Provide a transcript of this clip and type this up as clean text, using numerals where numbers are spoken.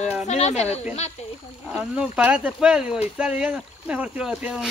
A mí no me arrepiento. Mate, dijo. Ah, no, parate pues, digo, y sale ya, mejor tiro de piedra.